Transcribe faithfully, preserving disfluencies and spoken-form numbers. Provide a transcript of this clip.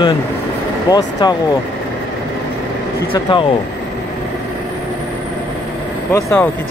버스 타고 기차 타고 버스 타고 기차.